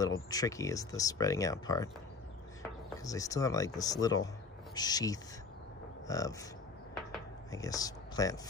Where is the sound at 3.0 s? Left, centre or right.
Centre.